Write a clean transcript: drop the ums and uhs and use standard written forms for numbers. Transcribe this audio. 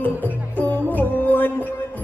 ทั้งมวล